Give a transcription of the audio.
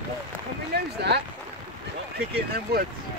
Can we lose that? Kick it in them woods.